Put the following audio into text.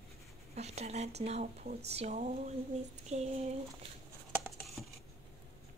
After that, now put your this cake.